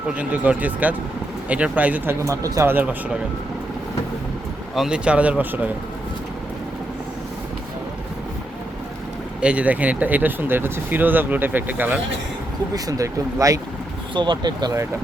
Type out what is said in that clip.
পর্যন্ত গর্জিয়াস কাজ। এটার প্রাইসও থাকবে মাত্র 4500 টাকা, অনলি 4500 টাকা। এই যে দেখেন, এটা সুন্দর, এটা হচ্ছে ফিরোজা ব্লু টাইপ একটা কালার, খুবই সুন্দর, একটু light sober type colour এটা।